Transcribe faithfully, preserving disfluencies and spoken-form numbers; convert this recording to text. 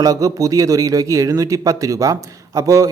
മുളക് പുതിയത് ഒരു കിലോയ്ക്ക് എഴുന്നൂറ്റി പത്ത് രൂപ. അപ്പോൾ.